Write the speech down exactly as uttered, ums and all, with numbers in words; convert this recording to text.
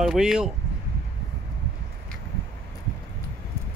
Wheel.